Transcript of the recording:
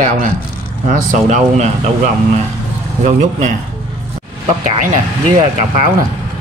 Rau nè, đó, sầu đâu nè, đậu rồng nè, rau nhút nè, bắp cải nè, với cà pháo nè.